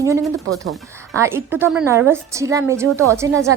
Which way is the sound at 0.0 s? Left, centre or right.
Centre.